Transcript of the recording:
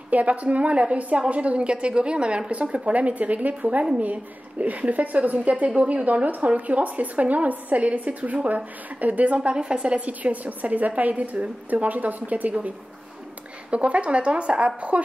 Et à partir du moment où elle a réussi à ranger dans une catégorie, on avait l'impression que le problème était réglé pour elle, mais le fait que ce soit dans une catégorie ou dans l'autre, en l'occurrence, les soignants, ça les laissait toujours désemparés face à la situation. Ça les a pas aidés de ranger dans une catégorie. Donc en fait, on a tendance à